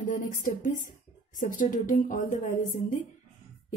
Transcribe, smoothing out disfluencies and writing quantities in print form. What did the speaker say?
The next step is substituting all the values in the